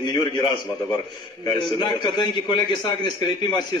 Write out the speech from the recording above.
Jurgį Razmą dabar. Na, kadangi kolegės Agnės kreipimasis.